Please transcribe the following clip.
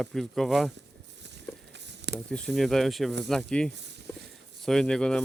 Piórkowa. Praktycznie nie dają się we znaki. Co innego na